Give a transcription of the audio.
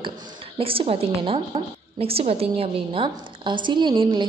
Next பார்த்தீங்க அப்படின்னா சிறிய நீர்நிலை.